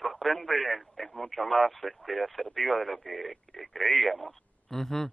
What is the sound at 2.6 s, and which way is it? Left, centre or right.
Speech, centre.